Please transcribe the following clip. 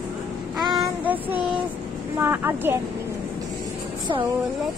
And this is my again. So let's.